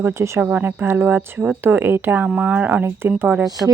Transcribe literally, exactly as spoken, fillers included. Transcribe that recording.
করছি সবাই অনেক ভালো আছো। তো এটা আমার অনেকদিন পরে একটা।